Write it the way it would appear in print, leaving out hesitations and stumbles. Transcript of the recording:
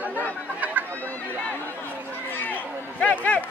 Hei, hei.